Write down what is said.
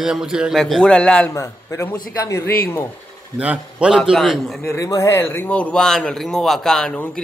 Me cura el alma, pero música a mi ritmo. ¿Ya? ¿Cuál es tu ritmo? Mi ritmo es el ritmo urbano, el ritmo bacano, un